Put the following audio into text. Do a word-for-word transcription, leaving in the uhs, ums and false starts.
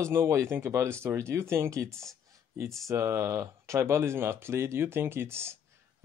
Us know what you think about the story. Do you think it's it's uh, tribalism at play? Do you think it's